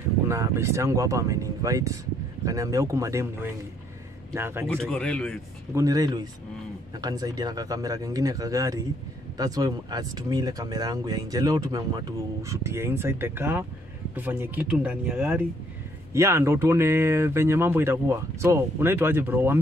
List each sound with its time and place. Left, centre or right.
0.3 s speech: centre
4.6 s speech: centre
5.8 s speech: centre